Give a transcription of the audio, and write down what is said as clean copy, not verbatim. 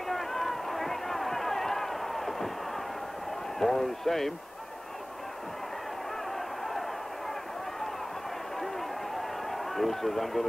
More of the same. Lewis says, I'm going to